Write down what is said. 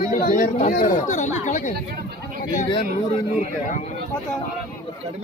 100 200. ಕಡಿಮೆ.